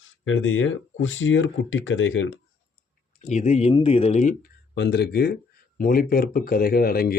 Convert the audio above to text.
எழுதிய குசியர் குட்டி கதைகள். இது இந்து இதழில் வந்திருக்கு. மொழிபெயர்ப்பு கதைகள் அடங்கிய.